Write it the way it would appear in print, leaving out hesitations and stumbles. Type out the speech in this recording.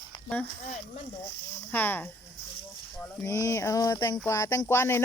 มา มันดก ค่ะ นี่เออแตงกวาแตงกวาใน